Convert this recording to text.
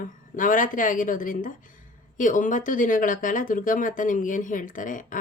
ನವರಾತ್ರಿ ಆಗಿರೋದ್ರಿಂದ ಈ 9 ದಿನಗಳ ಕಾಲ ದುರ್ಗಾಮಾತ ನಿಮ್ಗೇನು ಹೇಳ್ತಾರೆ.